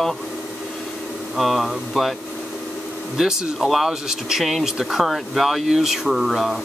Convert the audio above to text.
But this allows us to change the current values for